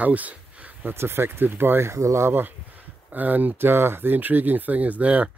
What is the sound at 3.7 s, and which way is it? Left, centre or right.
Speech, right.